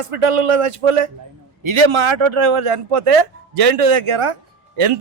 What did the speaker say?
హాస్పిటల్లో చచ్చిపోలే. ఇదే మా ఆటో డ్రైవర్ చనిపోతే జెంటు దగ్గర ఎంత.